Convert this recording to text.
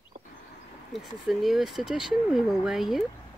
This is the newest addition, We Will Wear You.